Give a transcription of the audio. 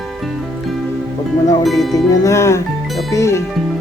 Huwag mo na ulitin yun ha. Kapi.